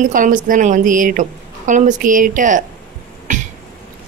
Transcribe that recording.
வந்து கொலம்பஸ்க்கு தான் நாங்கள் வந்து ஏறிட்டோம். கொலம்பஸ்க்கு ஏறிட்டு.